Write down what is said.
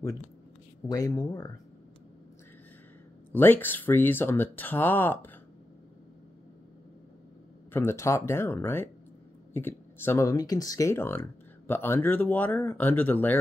Would weigh more. Lakes freeze on the top, from the top down, right? Some of them you can skate on, but under the water, under the layer